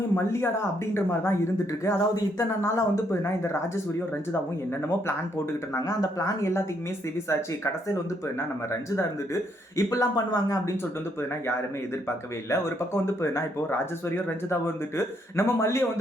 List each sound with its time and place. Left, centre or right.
0.3 s speech: left
5.7 s speech: left
9.0 s speech: left
12.0 s speech: left